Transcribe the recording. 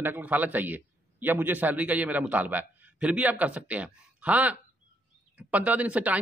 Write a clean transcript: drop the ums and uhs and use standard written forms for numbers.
नकल कफालत चाहिए या मुझे सैलरी का ये मेरा मुतालबा है, फिर भी आप कर सकते हैं। हाँ, 15 दिन से टाइम।